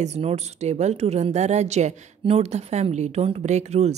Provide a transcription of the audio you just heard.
Is not suitable to run the Rajya, not the family. Don't break rules.